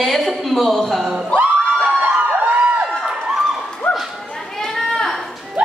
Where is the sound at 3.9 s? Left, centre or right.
Left.